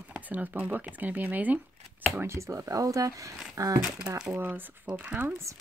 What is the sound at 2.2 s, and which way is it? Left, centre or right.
Speech, right.